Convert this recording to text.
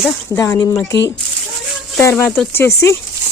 దానిమ్మకి, తర్వాత వచ్చేసి.